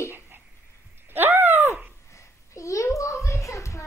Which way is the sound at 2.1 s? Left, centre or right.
Left.